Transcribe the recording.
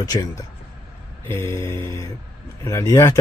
80. En realidad esta